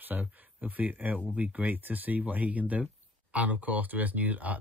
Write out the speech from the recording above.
So hopefully it will be great to see what he can do. And of course, there is news at